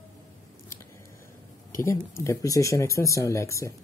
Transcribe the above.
ठीक है, depreciation expense 7 lakh है।